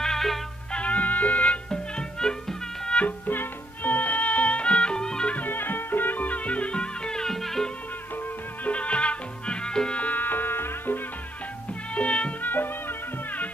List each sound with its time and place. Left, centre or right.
0.0 s music: centre
0.7 s music: left
1.7 s music: centre
3.3 s music: left; by 5.3 s centre
5.3 s music: left; by 7.7 s centre
8.6 s music: left
10.0 s music: left
11.9 s music: left
12.4 s music: left